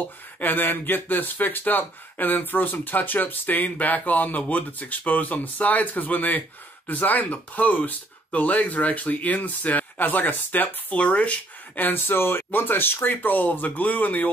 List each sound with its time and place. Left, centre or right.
0.4 s speech: left